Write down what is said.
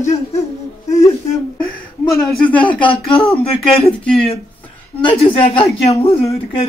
بہٕ نہ حظ چھُس نہٕ ہٮ۪کان کٲم تہِ کٔرِتھ کِہیٖنۍ، نہ چھُس ہٮ۪کان کینٛہہ موٚزوٗرۍ کٔرِتھ۔